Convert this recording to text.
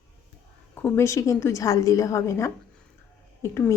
খুব বেশি কিন্তু ঝাল দিলে হবে না, একটু।